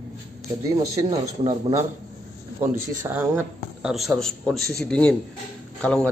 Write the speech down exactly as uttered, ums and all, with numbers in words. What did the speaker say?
Jadi mesin harus benar-benar kondisi sangat harus harus posisi dingin. Kalau nggak